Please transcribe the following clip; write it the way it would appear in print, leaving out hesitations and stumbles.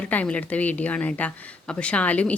ടൈമിലെടുത്ത video ആണ് കേട്ടോ. അപ്പോൾ ഷാലും.